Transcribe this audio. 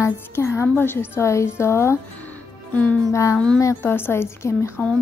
نزدیک هم باشه سایزا و اون مقدار سایزی که می‌خوام.